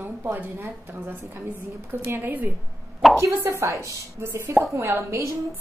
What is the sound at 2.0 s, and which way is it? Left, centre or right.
Speech, right.